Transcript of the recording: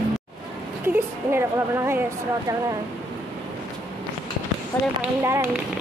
Oke guys, ini ada kolam renangnya guys, hotelnya. Hotel Pangandaran.